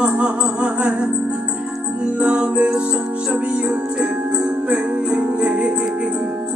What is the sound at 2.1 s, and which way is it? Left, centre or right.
Music, right.